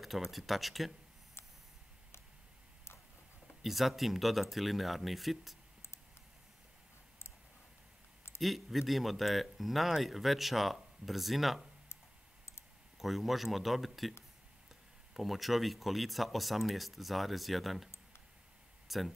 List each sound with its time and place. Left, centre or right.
0.0 s speech: centre
3.6 s speech: centre
8.4 s speech: centre
13.0 s speech: centre
15.1 s speech: centre
18.9 s speech: centre